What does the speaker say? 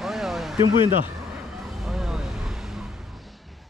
བརྟན་པོ་ཡིན་ད།